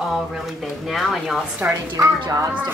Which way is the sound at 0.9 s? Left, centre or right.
Centre.